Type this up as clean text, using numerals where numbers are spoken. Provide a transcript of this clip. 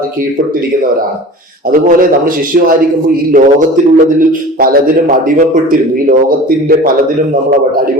കീഴ്പ്പെട്ടിരിക്കുന്നവരാണ്. അതുപോലെ നമ്മൾ ശിശുവായിരിക്കുമ്പോൾ ഈ ലോകത്തിലുള്ളതിൽ പലതിലും അടിമപ്പെട്ടിരുന്നു. ഈ ലോകത്തിന്റെ പലതിലും നമ്മൾ അടിമ.